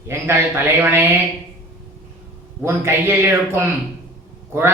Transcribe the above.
எங்கள் தலைவனே, உன் கையில் இருக்கும்.